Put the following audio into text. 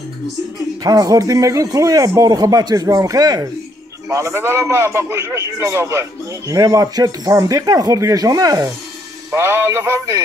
Қанхӯрдӣ мегӯ ку я боруха бачеш бам хе? Ман намедонам, ман қӯшиш шунидам. Не, вообще ту фаҳмидӣ қанхӯрдигашона? Ман нафаҳмидӣ.